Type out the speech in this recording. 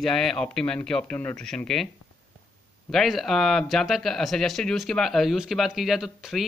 जाए ऑप्टीमैन के, optimum nutrition के। गाइज जहाँ तक सजेस्टेड यूज़ की बात की जाए तो 3